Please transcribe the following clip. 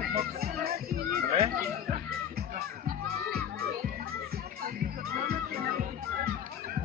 ¿Eh?